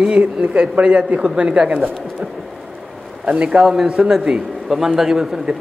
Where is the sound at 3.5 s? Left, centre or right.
Centre.